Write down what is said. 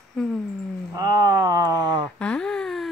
Ah. Ah.